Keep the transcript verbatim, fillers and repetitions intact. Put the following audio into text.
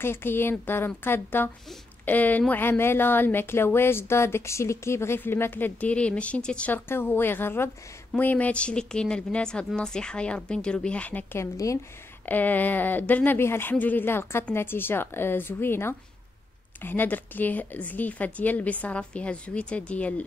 نقيقيين، الدار مقاده، آه، المعاملة، الماكلة واجدة، داكشي اللي كيبغي في الماكلة ديريه، ماشي انت تشرقي وهو يغرب. المهم هادشي اللي كاين البنات، هاد النصيحة يا ربي نديرو بها حنا كاملين. آه، درنا بها الحمد لله لقات نتيجة آه، زوينة. هنا درت ليه زليفه ديال البصاره فيها زويته ديال.